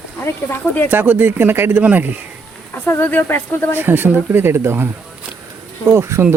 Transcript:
আরে চাকু দিয়ে। চাকু দিয়ে কেন কেটে দেবো নাকি? আচ্ছা, যদিও প্যাচ করতে পারি। হ্যাঁ, সুন্দর করে কেটে দাও। হ্যাঁ, ও সুন্দর।